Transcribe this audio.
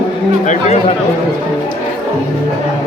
একদিকে।